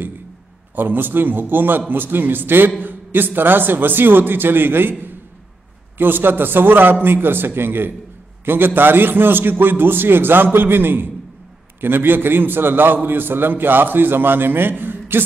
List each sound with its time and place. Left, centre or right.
0.7 s a man's voice: right
5.9 s a man's voice: right